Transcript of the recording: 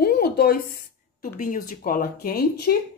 Um ou dois tubinhos de cola quente.